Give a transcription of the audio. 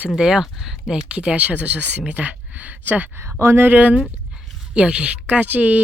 같은데요. 네, 기대하셔도 좋습니다. 자, 오늘은 여기까지.